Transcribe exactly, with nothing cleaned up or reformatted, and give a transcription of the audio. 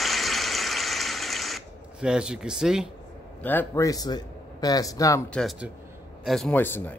So as you can see, that bracelet passed the diamond tester as moissanite.